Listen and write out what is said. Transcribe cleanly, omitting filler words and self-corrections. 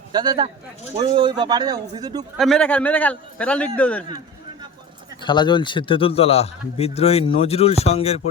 যা যা যা, ওই ওই বাড়ি যা, অফিসে ঢুক। মেরে খেল, মেরে খেল, পেনাল্টি দে ওদের। খেলা চলছে তেঁতুলতলা বিদ্রোহী নজরুল সংঘের।